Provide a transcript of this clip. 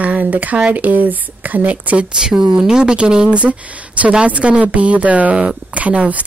And the card is connected to new beginnings. So that's going to be the kind of